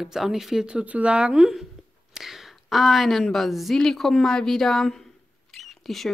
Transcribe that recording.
Gibt es auch nicht viel zu sagen. Einen Basilikum mal wieder. Die schön.